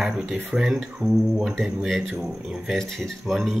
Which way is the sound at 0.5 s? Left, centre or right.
Right.